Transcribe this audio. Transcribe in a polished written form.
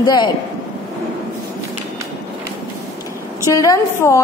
There. Children, for